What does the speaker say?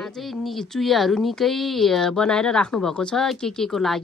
चाहिँ चुयाहरू निकै बनाएर राख्नु भएको छ के के को लागि।